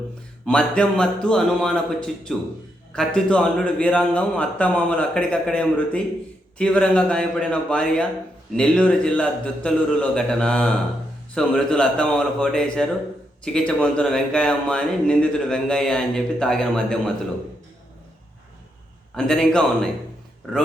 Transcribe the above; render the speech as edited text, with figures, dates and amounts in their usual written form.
మద్యం మత్తు అనుమానపు చిచ్చు, కత్తితో అల్లుడు వీరాంగం, అత్తమామలు అక్కడికక్కడే మృతి, తీవ్రంగా గాయపడిన భార్య, నెల్లూరు జిల్లా దుత్తలూరులో ఘటన. సో మృతులు అత్తమామల ఫోటో వేశారు, చికిత్స పొందుతున్న వెంకయ్యమ్మ అని, నిందితుడు వెంగయ్య అని చెప్పి తాగిన మద్యం మత్తులు. అంతేనే ఇంకా ఉన్నాయి.